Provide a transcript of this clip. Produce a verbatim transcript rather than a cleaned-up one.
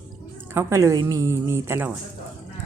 เขาก็เลยมีมีตลอด